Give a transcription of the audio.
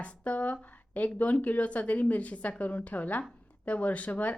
जास्त 1-2 किलोचा जरी मिरचीचा करून ठेवला तर वर्षभर.